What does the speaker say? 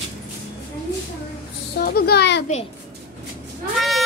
सब गायब है।